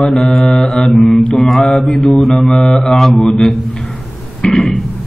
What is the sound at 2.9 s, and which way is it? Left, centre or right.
Mantra, centre.